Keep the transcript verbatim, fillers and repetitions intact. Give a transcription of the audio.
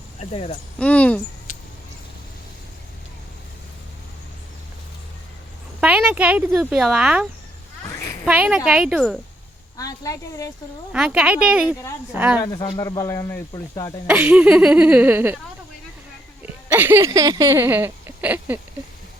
అంతే కదా. ఉమ్. పైన కైట్ చూపివా? పైన కైటు. ఆ కైట్ ఏది? సంక్రాంతి సందర్భాలు ఇప్పుడు స్టార్ట్ అయినా.